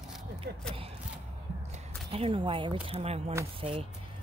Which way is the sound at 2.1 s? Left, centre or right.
Right.